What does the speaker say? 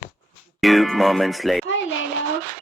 Few moments later. Hi, Lelo.